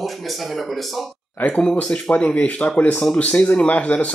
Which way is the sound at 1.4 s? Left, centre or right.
Centre.